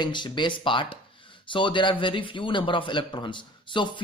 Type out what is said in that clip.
base part, so there are very few number of electrons. So